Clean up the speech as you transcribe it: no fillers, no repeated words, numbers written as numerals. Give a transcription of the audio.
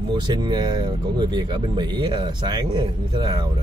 Mưu sinh của người Việt ở bên Mỹ sáng như thế nào.